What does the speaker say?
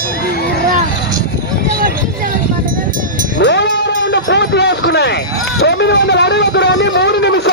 మూడవ రౌండ్ పూర్తి చేసుకున్నాయి. 900 అడుగుల దూరాన్ని 3 నిమిషాలు.